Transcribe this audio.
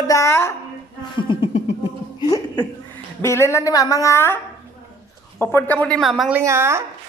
Da. Bilin lang ni Mamang, ha? Upod kamo di Mamang Ling, ha?